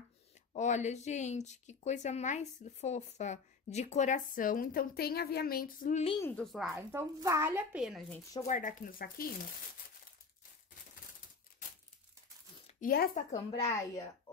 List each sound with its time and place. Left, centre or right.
0.5 s speech: left
6.2 s speech: centre
8.5 s speech: left
12.6 s speech: left
13.3 s speech: centre